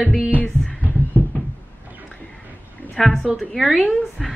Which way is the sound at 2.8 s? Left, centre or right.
Right.